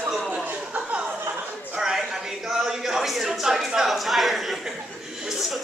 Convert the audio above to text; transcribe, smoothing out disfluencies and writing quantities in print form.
All right, I mean, Kyle, you gotta get are we still talking it checked about the out. tire here? We're still.